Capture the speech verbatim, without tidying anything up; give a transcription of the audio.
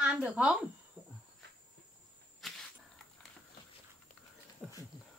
Ăn được không?